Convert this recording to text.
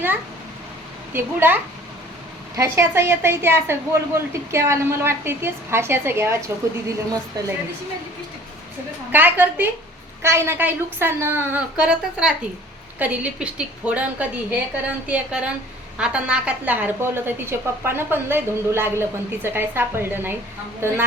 ना ते गुडा ठशाचं येतंय ते असं गोल गोल टिपक्यावालं, मला वाटते तेच फाश्याचं घ्यावा. छकू दिदीला मस्त लगेच. काय करते, काही ना काही नुकसान करतच राहते. कधी लिपस्टिक फोडन, कधी हे करन ते करन. आता नाकातलं हरपवलं तर तिच्या पप्पानं पण लय धुंडू लागलं, पण तिचं काय सापडलं नाही तर.